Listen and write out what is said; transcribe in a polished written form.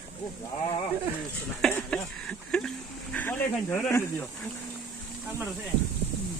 Lah, boleh ganjaran dia. Kamar sih.